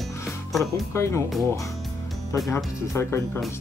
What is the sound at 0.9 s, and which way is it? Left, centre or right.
Speech, left.